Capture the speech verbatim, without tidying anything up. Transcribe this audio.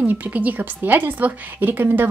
Ни при каких обстоятельствах рекомендовать.